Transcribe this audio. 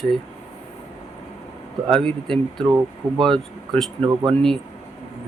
છે. તો આવી રીતે મિત્રો, ખૂબ જ કૃષ્ણ ભગવાનની.